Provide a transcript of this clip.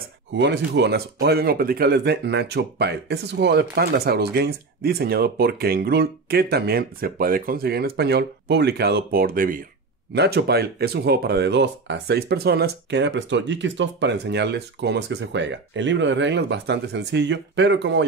Jugones y jugonas, hoy vengo a platicarles de Nacho Pile. Este es un juego de Pandasaurus Games diseñado por Ken Gruhl, que también se puede conseguir en español, publicado por Devir. Nacho Pile es un juego para de 2 a 6 personas que me prestó Geeky Stuff para enseñarles cómo es que se juega. El libro de reglas es bastante sencillo, pero como